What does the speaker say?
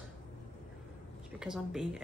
It's because I'm being